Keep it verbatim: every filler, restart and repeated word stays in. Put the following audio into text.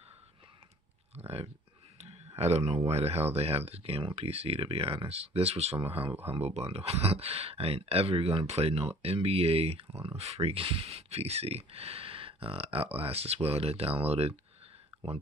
I I don't know why the hell they have this game on P C, to be honest. This was from a hum-, Humble Bundle. I ain't ever gonna play no N B A on a freaking P C. Uh, Outlast as well, that downloaded. one.